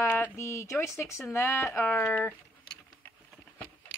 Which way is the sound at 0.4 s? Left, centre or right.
Left.